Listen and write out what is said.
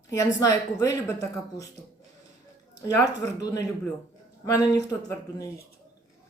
Я не знаю, яку ви любите капусту. Я тверду не люблю. У мене ніхто тверду не їсть.